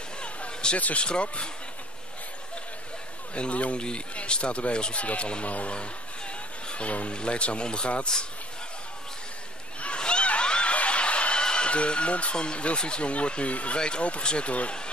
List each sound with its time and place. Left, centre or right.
0.2 s a sound: left
0.7 s speech: left
1.0 s speech: left
3.3 s speech: left
9.8 s snicker: left
11.4 s speech: left